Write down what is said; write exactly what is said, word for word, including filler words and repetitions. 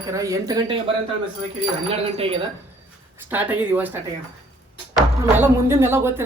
ಎಂಟು ಗಂಟೆಗೆ ಬರಂತ ಮೆಸೇಜ್ ಹಾಕಿದ್ವಿ, ಹನ್ನೆರಡು ಗಂಟೆ ಆಗ್ಯದ. ಸ್ಟಾರ್ಟ್ ಆಗಿದೆ, ಇವಾಗ ಸ್ಟಾರ್ಟ್ ಆಗ್ಯದ. ನಮ್ಮೆಲ್ಲ ಮುಂದಿನ ಎಲ್ಲ ಗೊತ್ತಿರ್ತದೆ.